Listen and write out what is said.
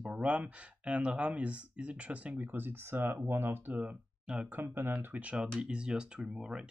RAM, and RAM is interesting because it's one of the components which are the easiest to remove, right?